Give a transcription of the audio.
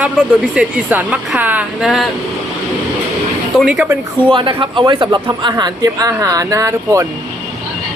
ครับรถด่วนพิเศษอีสานมักคานะฮะ ตรงนี้ก็เป็นครัวนะครับ เอาไว้สำหรับทำอาหารเตรียมอาหารนะฮะทุกคน